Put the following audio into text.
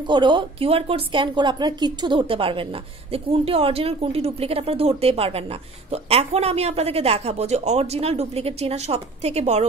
করেও, QR code scan করে আপনারা কিচ্ছু ধরতে পারবেন না যে কোনটি অরিজিনাল কোনটি ডুপ্লিকেট, আপনারা ধরতেই পারবেন না। তো এখন আমি আপনাদেরকে দেখাবো যে অরিজিনাল ডুপ্লিকেট চেনার সব থেকে বড়।